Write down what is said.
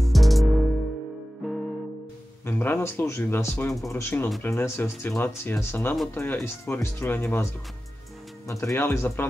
Membrana služi da svojom površinom prenese oscilacije sa namotaja i stvori strujanje vazduha. Materijali za pravljenje